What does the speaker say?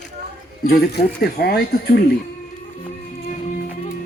যদি পড়তে হয় তো চুল্লি।